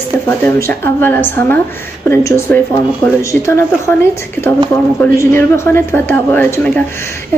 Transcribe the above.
استفاده می‌شه. اول از همه برین جزوه pharmacology تان رو بخوانید، کتاب pharmacology رو بخوانید و دوای چه می‌گه.